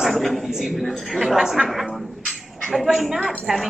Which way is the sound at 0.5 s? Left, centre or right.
Centre.